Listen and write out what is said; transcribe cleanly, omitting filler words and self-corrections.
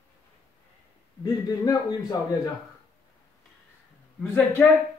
Birbirine uyum sağlayacak. Müzekker.